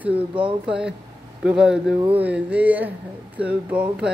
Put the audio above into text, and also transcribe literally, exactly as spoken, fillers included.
To the ball plane because the rule is to the ball plane.